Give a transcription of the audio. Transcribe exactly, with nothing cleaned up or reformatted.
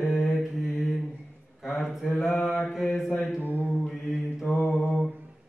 Kartzelak ez zaitu ito.